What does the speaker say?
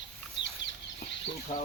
શું ખાવા?